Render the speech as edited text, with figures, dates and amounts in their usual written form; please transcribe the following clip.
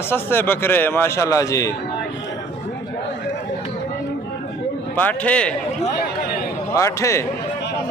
सस्ते बकरे माशाल्लाह जी। पाठे पाठे।